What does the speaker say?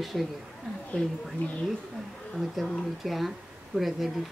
यसरी पहिले भने है, अब तपाईँले त्यहाँ कुरा गर्ने।